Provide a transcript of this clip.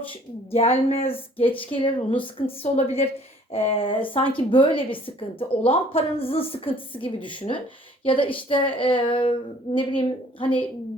Gelmez, geç gelir, bunun sıkıntısı olabilir. Sanki böyle bir sıkıntı, olan paranızın sıkıntısı gibi düşünün. Ya da işte ne bileyim hani.